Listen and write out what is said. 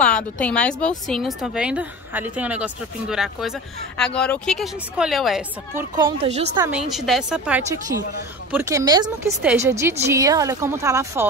Lado tem mais bolsinhos, tá vendo? Ali tem um negócio pra pendurar coisa. Agora, o que que a gente escolheu essa? Por conta justamente dessa parte aqui. Porque mesmo que esteja de dia, olha como tá lá fora.